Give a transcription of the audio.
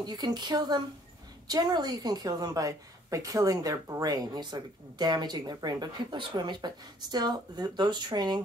You can kill them. Generally, you can kill them by killing their brain. You're sort of damaging their brain. But people are squeamish, but still, those training.